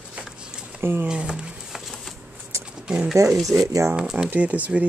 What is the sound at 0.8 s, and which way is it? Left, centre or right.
Speech, right.